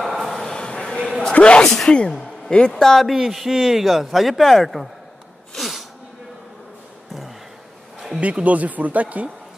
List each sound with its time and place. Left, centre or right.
0.0 s a sound: centre
0.5 s a sound: centre
1.3 s speech: left
1.6 s speech: centre
1.9 s speech: left
2.7 s speech: centre
3.1 s speech: centre
5.6 s sneeze: centre
8.2 s speech: right